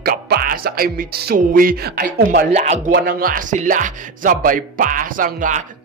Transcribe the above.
Kapasa kay Mitsui ay umalagwa na nga sila. Sabay pasa nga.